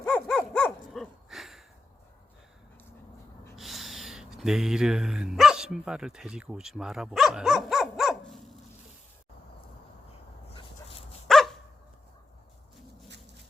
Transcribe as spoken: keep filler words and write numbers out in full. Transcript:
내일은 신발을 데리고 오지 말아볼까요?